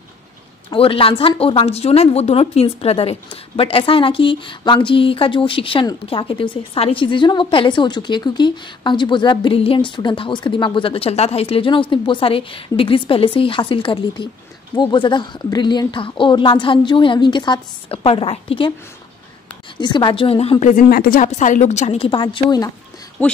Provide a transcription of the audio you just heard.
और लांझान और वांगजी जो ना वो दोनों ट्विंस ब्रदर है। बट ऐसा है ना कि वांगजी का जो शिक्षण क्या कहते हैं उसे, सारी चीज़ें जो ना वो पहले से हो चुकी है, क्योंकि वांगजी बहुत ज़्यादा ब्रिलियंट स्टूडेंट था, उसका दिमाग बहुत ज़्यादा चलता था, इसलिए जो ना उसने बहुत सारे डिग्रीज पहले से ही हासिल कर ली थी, वो बहुत ज़्यादा ब्रिलियंट था। और लांझान जो है ना विंग के साथ पढ़ रहा है, ठीक है। जिसके बाद जो है ना हम प्रेजेंट में आते हैं, जहाँ पे सारे लोग जाने के बाद जो है ना वो।